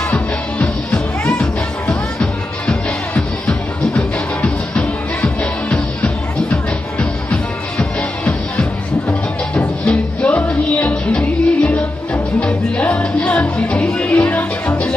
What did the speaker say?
الدنيا كبيرة وبلادها كبيرة.